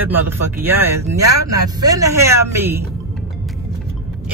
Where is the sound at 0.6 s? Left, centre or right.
Centre.